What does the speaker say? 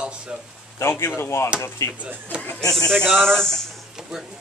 So don't give it to Juan; he'll keep it. It's a big honor.